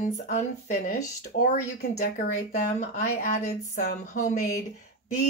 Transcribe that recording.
Unfinished, or you can decorate them. I added some homemade bee